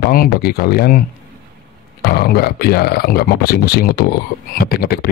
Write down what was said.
Bagi kalian nggak mau pusing-pusing untuk ngetik-ngetik.